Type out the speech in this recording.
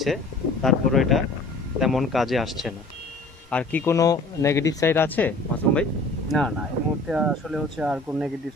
তারপরও এটা তেমন কাজে আসছে না। আর কি কোনো নেগেটিভ সাইড আছে মাসুম ভাই? না না, এই মুহূর্তে আসলে হচ্ছে আর কোন নেগেটিভ।